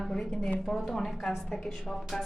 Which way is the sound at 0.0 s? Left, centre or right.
Centre.